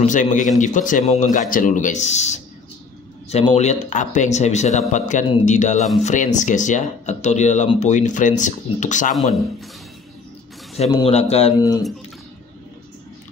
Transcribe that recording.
Saya membagikan gift code, saya mau ngegacha dulu guys. Saya mau lihat apa yang saya bisa dapatkan di dalam friends guys ya, atau di dalam poin friends untuk summon. Saya menggunakan